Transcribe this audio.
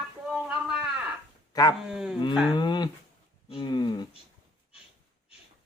กงอาม่า ครับ ค่ะ อืม